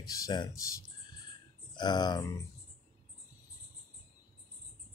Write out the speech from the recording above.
Sense.